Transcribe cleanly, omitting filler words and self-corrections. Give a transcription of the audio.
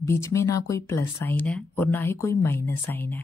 बीच में ना कोई प्लस साइन है और ना ही कोई माइनस साइन है।